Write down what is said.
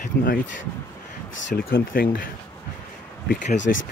at night, silicone thing, because I